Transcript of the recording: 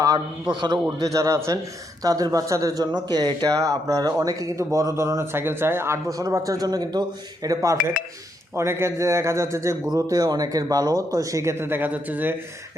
8 বছরের ঊর্ধ্বে যারা আছেন তাদের বাচ্চাদের জন্য এটা আপনার অনেকে কিন্তু বড় ধরনের সাইকেল চায়, 8 বছরের বাচ্চার জন্য কিন্তু এটা পারফেক্ট। অনেকের দেখা যাচ্ছে যে গ্রোথে অনেকের ভালো, তো সেই ক্ষেত্রে দেখা যাচ্ছে যে।